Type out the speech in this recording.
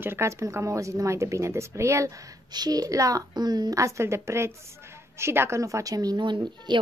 Încercați, pentru că am auzit numai de bine despre el și la un astfel de preț și dacă nu face minuni, e.